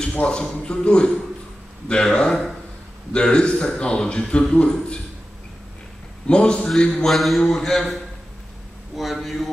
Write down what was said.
Possible to do it. There is technology to do it. Mostly when you